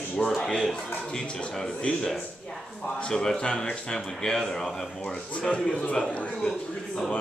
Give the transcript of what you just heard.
Work is to teach us how to do that. So by the time the next time we gather, I'll have more to tell you about it. I want.